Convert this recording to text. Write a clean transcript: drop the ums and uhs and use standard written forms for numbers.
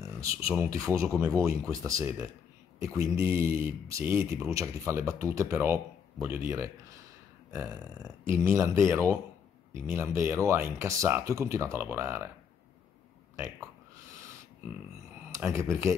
Sono un tifoso come voi in questa sede e quindi sì, ti brucia che ti fa le battute, però voglio dire, il Milan vero ha incassato e continuato a lavorare. Ecco. Anche perché